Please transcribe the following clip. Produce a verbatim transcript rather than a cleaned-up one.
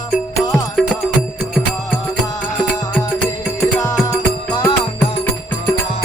बांधा उकळाला, वीरा बांधा उकळाला.